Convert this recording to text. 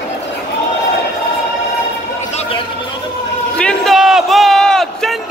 जिंदाबाद।